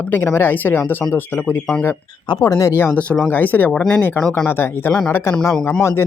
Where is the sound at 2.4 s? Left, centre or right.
Left.